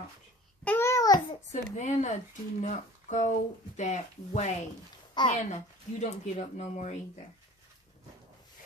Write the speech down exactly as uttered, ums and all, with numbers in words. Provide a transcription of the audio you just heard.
And it was Savannah, do not go that way. Uh. Hannah, you don't get up no more either.